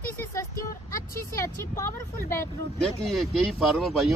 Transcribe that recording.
सस्ती से सस्ती और अच्छी से अच्छी powerful back root. देखिए, कई फार्मर भाइयों।